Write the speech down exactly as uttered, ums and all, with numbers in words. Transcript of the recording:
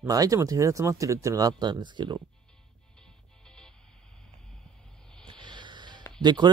まあ相手も手札詰まってるっていうのがあったんですけど。で、これ